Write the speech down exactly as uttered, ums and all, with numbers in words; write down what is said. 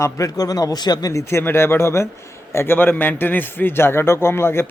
Upgrade করবেন, অবশ্যই আপনি লিথিয়ামে ডাইভার্ট হবেন। একেবারে মেনটেন্যান্স ফ্রি, জায়গাটাও কম লাগে।